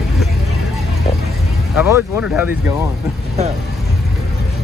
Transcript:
I've always wondered how these go on.